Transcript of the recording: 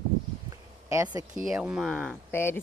Essa aqui é uma Pérez.